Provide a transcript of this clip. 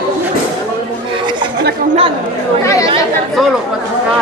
Solo 4K.